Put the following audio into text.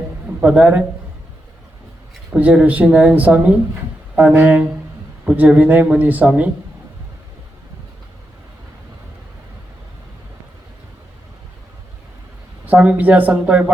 પધારે. પૂજ્ય ઋષિનારાયણ સ્વામી અને પૂજ્ય વિનય મુનિ સ્વામી. સ્વામી બીજા સંતોએ પણ.